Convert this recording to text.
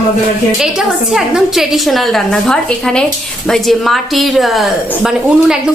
এটা হচ্ছে একদম ট্রেডিশনাল রান্নাঘর। এখানে যে মাটির মানে উনুন একদম।